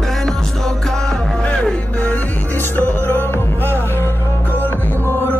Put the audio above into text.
Μπαίνω στο car, είμαι ήδη στο δρόμο. Call me μωρό.